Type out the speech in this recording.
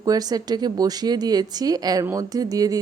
Cooker সেটটাকে বসিয়ে দিয়েছি। এর মধ্যে দিয়ে।